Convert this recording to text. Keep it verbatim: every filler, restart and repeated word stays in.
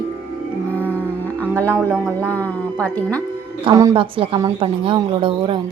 அங்கெல்லாம் உள்ளவங்கெல்லாம் பார்த்தீங்கன்னா கமெண்ட் பாக்ஸில் கமெண்ட் பண்ணுங்கள் உங்களோட ஊரை வந்து.